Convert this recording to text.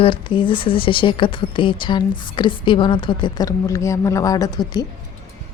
वरती जसे जसे शेकत होते, छान क्रिस्पी बनत होते, तर मुलगी आम्हाला वाढत होती.